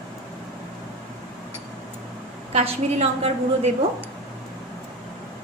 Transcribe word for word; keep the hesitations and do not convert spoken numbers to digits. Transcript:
কাশ্মীরি লঙ্কার গুঁড়ো দেব।